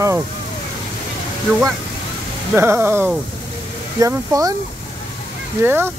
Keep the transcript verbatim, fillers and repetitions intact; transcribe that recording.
Oh, you're wet. No. You having fun? Yeah?